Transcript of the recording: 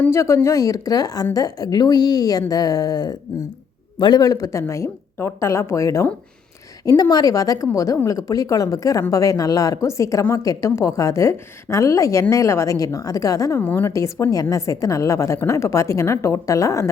கொஞ்சம் கொஞ்சம் இருக்கிற அந்த க்ளூயி அந்த வழுவழுப்பு தன்மையும் டோட்டலாக போயிடும். இந்த மாதிரி வதக்கும் போது உங்களுக்கு புளிக்குழம்புக்கு ரொம்பவே நல்லாயிருக்கும். சீக்கிரமாக கெட்டும் போகாது. நல்லா எண்ணெயில் வதங்கிடணும். அதுக்காக தான் நான் 3 டீஸ்பூன் எண்ணெய் சேர்த்து நல்லா வதக்கணும். இப்போ பார்த்திங்கன்னா டோட்டலாக அந்த